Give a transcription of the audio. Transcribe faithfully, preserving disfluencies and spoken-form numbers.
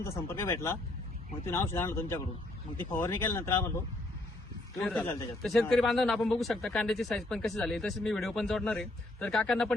तुमचा संपर्क भेटला, मग तुम्ही औषध आणलं तुमच्याकडून, मग ती फवारणी केल्यानंतर आम्हाला व्यवस्थित झालं त्याच्यात. तर शेतकरी बांधवांना आपण बघू शकता कांद्याची साईज पण कशी झाली. तशी मी व्हिडिओ पण जोडणार आहे, तर काकांना पण.